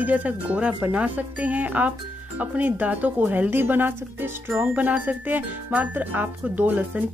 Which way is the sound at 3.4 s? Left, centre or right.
Right.